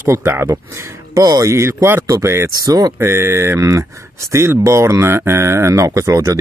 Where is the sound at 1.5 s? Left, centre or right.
Right.